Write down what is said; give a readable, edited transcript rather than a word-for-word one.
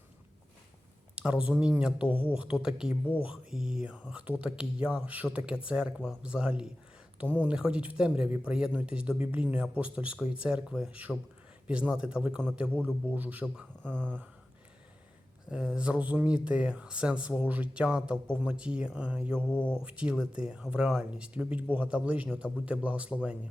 Розуміння того, хто такий Бог і хто такий я, що таке церква взагалі. Тому не ходіть в темряві, приєднуйтесь до біблійної апостольської церкви, щоб пізнати та виконати волю Божу, щоб зрозуміти сенс свого життя та в повноті його втілити в реальність. Любіть Бога та ближнього та будьте благословенні.